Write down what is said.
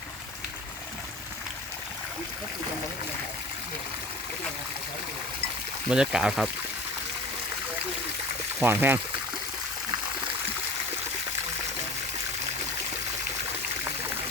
บรรยากาศครับ ฮ้อนแฮง